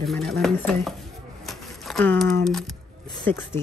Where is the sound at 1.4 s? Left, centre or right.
Centre.